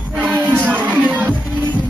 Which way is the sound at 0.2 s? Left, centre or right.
Right.